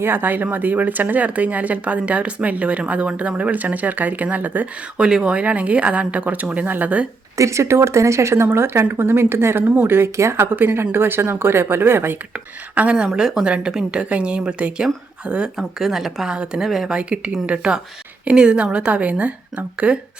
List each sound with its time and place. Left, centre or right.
0.0 s speech: right
4.9 s a woman's voice: centre
5.4 s a woman's voice: right
7.3 s speech: right
8.5 s speech: right
9.6 s speech: right
9.9 s speech: right
10.5 s speech: right
12.7 s a woman's voice: right
15.5 s speech: centre
16.2 s a woman's voice: centre
16.9 s a woman's voice: right